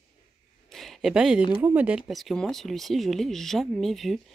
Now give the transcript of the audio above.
Eh ben, il y a des nouveaux modèles parce que moi, celui-ci, je l'ai jamais vu.